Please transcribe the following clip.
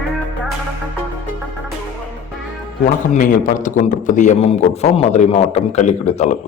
வணக்கம், நீங்கள் பார்த்து கொண்டிருப்பது எம்எம் கோட் ஃபார்ம், மதுரை மாவட்டம் கள்ளிக்குடி தாலுக்கில்.